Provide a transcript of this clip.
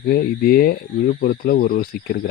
இதே விழுப்புரத்தில் ஒருவர் சிக்கியிருக்கிறார்.